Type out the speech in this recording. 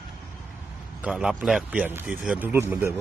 ก็รับแลกเปลี่ยนตีเทิร์นทุกรุ่นเหมือนเดิม。